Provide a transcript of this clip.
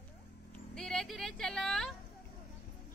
धीरे धीरे चलो।